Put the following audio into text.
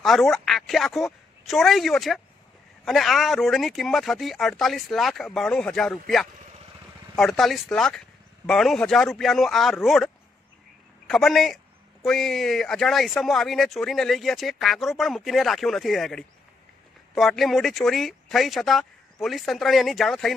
આ રોડ આખે આખો ચોરાઈ ગયો છે અને આ રોડની કિંમત હતી 48,92,000 રૂપિયા. 48,92,000 રૂપિયાનો આ રોડ ખબર નહીં કોઈ અજાણા ઈસમો આવીને ચોરીને લઈ ગયા છે. કાંકરો પણ મૂકીને રાખ્યો નથી આગળ. તો આટલી મોટી ચોરી થઈ છતાં પોલીસ તંત્રને એની જાણ થઈ.